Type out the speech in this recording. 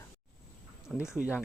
อันนี้คือยาง